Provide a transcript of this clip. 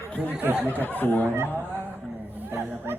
เพิ่งเก็บมาจากสวน ตอนเราไป